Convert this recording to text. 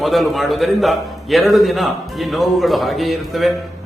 ಮೊದಲು ಮಾಡುವುದರಿಂದ 2 ದಿನ ಈ ನೋವುಗಳು ಹಾಗೆಯೇ ಇರುತ್ತವೆ.